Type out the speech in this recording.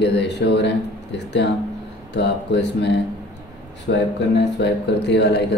जैसे शो हो रहे हैं, देखते हैं आप। तो आपको इसमें स्वाइप करना है, स्वाइप करते ही वाला आइकन।